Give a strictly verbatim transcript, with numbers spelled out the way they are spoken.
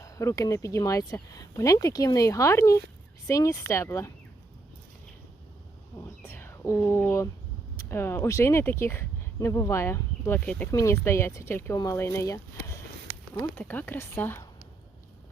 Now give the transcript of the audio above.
Руки не підіймаються. Погляньте, які в неї гарні сині стебла. От. У е, ожини таких не буває блакитних, мені здається, тільки у малини є. Ось така краса.